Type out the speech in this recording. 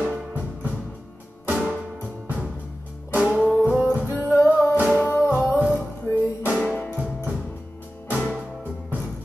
Oh, glory.